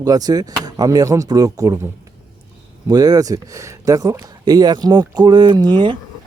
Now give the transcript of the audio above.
গাছে আমি এখন প্রয়োগ করব। বোঝা গেছে? দেখো, এই এক মগ করে নিয়ে।